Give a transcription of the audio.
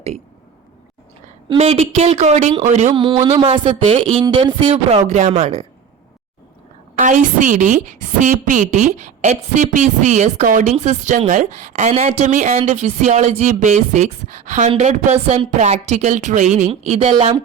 Medical coding ഒരു 3 മാസത്തെ intensive പ്രോഗ്രാമാണ്. ICD, CPT, HCPCS coding സിസ്റ്റങ്ങൾ, anatomy and physiology basics, 100% practical training ഇതെല്ലാം.